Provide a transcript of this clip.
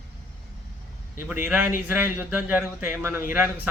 ఇప్పుడు Iran Israel యుద్ధం జరిగితే మనం ఇరాన్కు